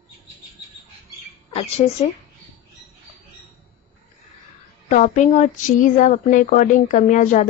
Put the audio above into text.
अच्छे से। टॉपिंग और चीज़ आप अपने अकॉर्डिंग कम या ज़्यादा।